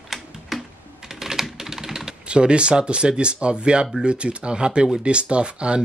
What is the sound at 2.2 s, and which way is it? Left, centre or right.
Speech, right.